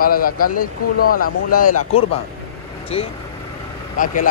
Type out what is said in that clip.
Para sacarle el culo a la mula de la curva, ¿sí? Para que la